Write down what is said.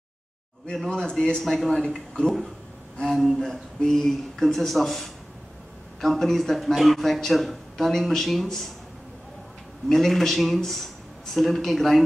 We are known as the Ace Micromatic Group, and we consist of companies that manufacture turning machines, milling machines, cylindrical grinding.